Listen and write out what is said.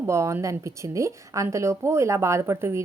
బాగుంది అనిపించింది. అంతలోపు ఇలా బాధపడుతూ.